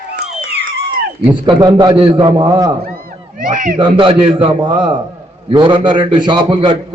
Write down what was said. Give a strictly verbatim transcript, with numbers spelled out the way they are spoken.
ఇసుక దందా చేద్దామా, మట్టి దందా చేద్దామా, ఎవరన్నా రెండు షాపులు కట్టు.